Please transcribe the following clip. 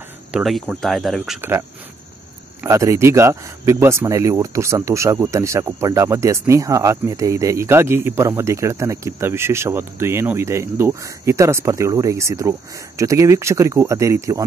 ತೊಡಗಿಕೊಳ್ತಾ ಇದ್ದಾರೆ ವೀಕ್ಷಕರ. ಆದರೆ ಇದೀಗ ಬಿಗ್ ಬಾಸ್ ಮನೆಯಲ್ಲಿ ವರ್ತೂರ್ ಸಂತೋಷ್ ಹಾಗೂ ತನಿಷಾ ಕುಪ್ಪಂಡ ಮಧ್ಯೆ ಸ್ನೇಹ ಆತ್ಮೀಯತೆ ಇದೆ. ಹೀಗಾಗಿ ಇಬ್ಬರ ಮಧ್ಯೆ ಗೆಳೆತನಕ್ಕಿಂತ ವಿಶೇಷವಾದದ್ದು ಏನೋ ಇದೆ ಎಂದು ಇತರ ಸ್ಪರ್ಧಿಗಳು ರೇಗಿಸಿದರು. ಜೊತೆಗೆ ವೀಕ್ಷಕರಿಗೂ ಅದೇ ರೀತಿ.